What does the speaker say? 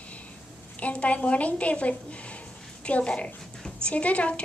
And by morning they would feel better. So the doctor